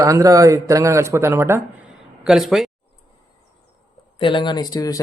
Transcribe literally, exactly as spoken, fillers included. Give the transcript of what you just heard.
ఆంధ్ర తెలంగాణ కలిసిపోతాయి అనమాట. కలిసిపోయి తెలంగాణ హిస్టరీ.